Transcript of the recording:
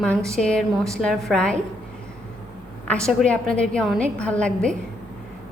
মাংসের মশলার ফ্রাই। আশা করি আপনাদেরকে অনেক ভালো লাগবে।